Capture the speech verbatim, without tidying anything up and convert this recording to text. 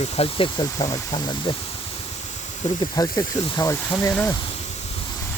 갈색 설탕을 탔는데, 그렇게 갈색 설탕을 타면은.